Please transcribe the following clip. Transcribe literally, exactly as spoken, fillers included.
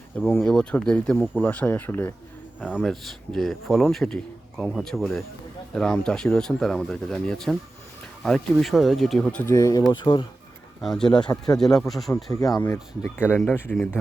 এবং এবছর দেরিতে মুকুল আসায় আসলে আমের যে ফলন সেটি কম হচ্ছে বলে যারা আম চাষি রয়েছেন তারা আমাদেরকে জানিয়েছেন। আরেকটি বিষয় যেটি হচ্ছে যে এবছর জেলা সাতক্ষীরা জেলা প্রশাসন থেকে আমের যে ক্যালেন্ডার সেটি নির্ধারণ।